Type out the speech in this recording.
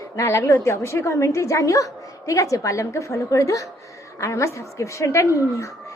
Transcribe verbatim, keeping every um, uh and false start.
না লাগলে অতি অবশ্যই কমেন্টে জানিও, ঠিক আছে? পারলে আমাকে ফলো করে দিও আর আমার সাবস্ক্রিপশনটা নিয়ে নিও।